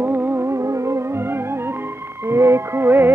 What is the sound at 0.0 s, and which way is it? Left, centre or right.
Music, right.